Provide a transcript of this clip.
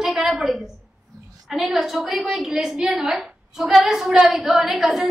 ઠેકાણે પડી જશે. અને એક છોકરી કોઈ લેસ્બિયન હોય, છોકરાને સુવડાવી દો અને કઝિન.